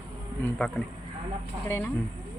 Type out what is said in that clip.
పక్కనే. ఎక్కడైనా.